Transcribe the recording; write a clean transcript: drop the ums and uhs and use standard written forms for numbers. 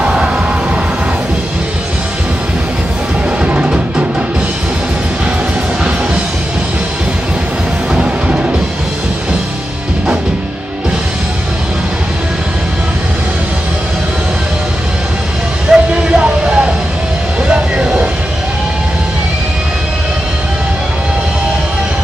Thank you, Yahweh. We love you.